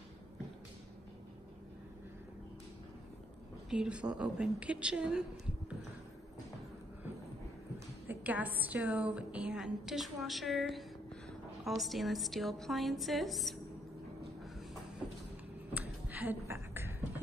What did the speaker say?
Beautiful open kitchen. The gas stove and dishwasher, all stainless steel appliances. Head back.